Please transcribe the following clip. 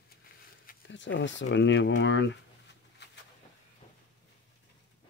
That's also a newborn.